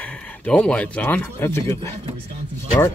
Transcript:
Dome lights on. That's a good start.